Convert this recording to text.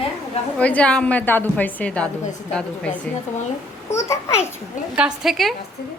ওই যে আমার দাদু পাইছে, দাদু দাদু পাইছে। কোথায় পাইছো? গাছ থেকে। গাছ থেকে।